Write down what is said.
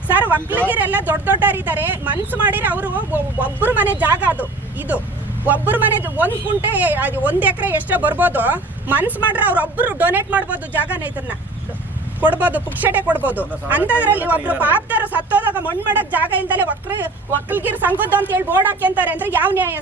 Sir, ಒಕ್ಕಲಿಗರೆಲ್ಲ ದೊಡ್ಡ ದೊಡ್ಡರಿದ್ದಾರೆ. ಮನ್ಸು ಮಾಡಿದ್ರೆ ಅವರು ಒಬ್ಬರ ಮನೆ ಜಾಗ ಅದು. ಇದು ಒಬ್ಬರ ಮನೆ 1 ಕುಂಟೆ, ಅದು 1 ಎಕರೆ ಎಷ್ಟೋ ಬರ್ಬೋದು. ಮನ್ಸು ಮಾಡ್ರೆ ಅವ್ರೊಬ್ರು ಡೊನೇಟ್ ಮಾಡ್ಬೋದು ಜಾಗನ, ಇದನ್ನ ಕೊಡ್ಬೋದು, ಪುಕ್ಷಟೆ ಕೊಡ್ಬೋದು. ಅಂತದ್ರಲ್ಲಿ ಒಬ್ರು ಪಾಪ್ದಾರು ಸತ್ತೋದಾಗ ಮಣ್ಣ್ ಮಾಡಕ್ ಜಾಗ ಇಲ್ದಲೆ ಒಕ್ಕಲ್ಗಿರ್ ಸಂಘದ್ದು ಅಂತ ಹೇಳಿ ಬೋರ್ಡ್ ಹಾಕ್ಯಂತಾರೆ ಅಂದ್ರೆ ಯಾವ ನ್ಯಾಯ?